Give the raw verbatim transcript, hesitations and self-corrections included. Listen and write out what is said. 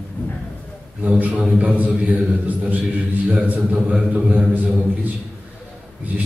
Nauczyła mnie bardzo wiele, to znaczy jeżeli źle akcentowałem, to brałem mnie za łokieć. Gdzieś.